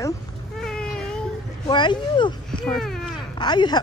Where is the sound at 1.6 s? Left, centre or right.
Centre.